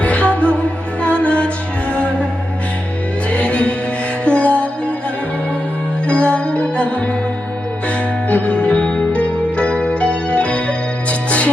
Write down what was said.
간혹 안아줄 테니 라라 라라. 지친.